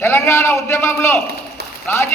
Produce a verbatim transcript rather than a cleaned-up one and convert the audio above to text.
తెలంగాణ ఉద్యమంలో రాజీ.